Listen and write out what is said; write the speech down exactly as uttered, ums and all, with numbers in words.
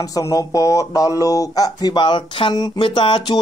សំណូមពរដល់លោកអភិបាលខណ្ឌមេត្តាជួយ។